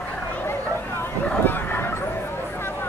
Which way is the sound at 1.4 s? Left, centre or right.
Left.